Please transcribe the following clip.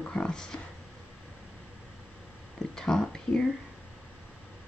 Across the top here.